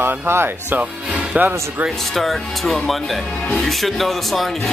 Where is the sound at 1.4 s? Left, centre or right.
Right.